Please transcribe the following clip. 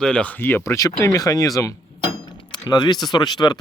Моделях є причіпний механізм. На 244.